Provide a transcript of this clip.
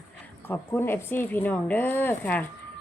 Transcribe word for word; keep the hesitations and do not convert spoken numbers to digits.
ขอบคุณ FC พี่น้องเด้อค่ะ